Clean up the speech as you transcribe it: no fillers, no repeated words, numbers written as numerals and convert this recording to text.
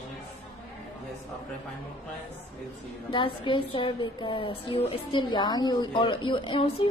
Yes, after I find more clients, we'll see you. That's great, sir, because you are still young. You also.